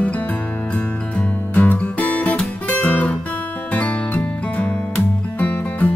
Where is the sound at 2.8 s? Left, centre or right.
Left.